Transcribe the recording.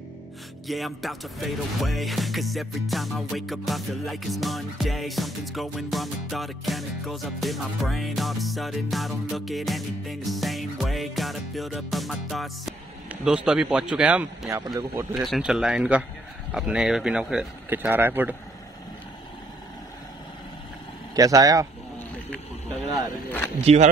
Yeah, I'm about to fade away. 'Cause every time I wake up I feel like it's Monday. Something's going wrong with all the chemicals up in my brain. All of a sudden I don't look at anything the same way. Gotta build up of my thoughts. दोस्तों अभी पहुंच चुके हैं हम। यहाँ पर देखो photo session चल रहा है इनका, अपने बिना खिंचा रहा है फोटो। कैसा आया जी?